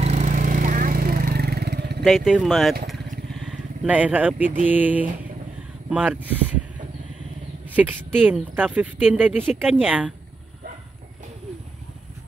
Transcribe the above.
Daytoy met nairaep idi March 16. Ta 15 daydi si kanya.